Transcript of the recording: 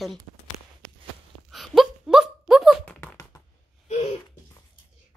Woof, woof, woof, woof.